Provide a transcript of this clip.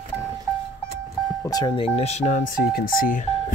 We'll turn the ignition on so you can see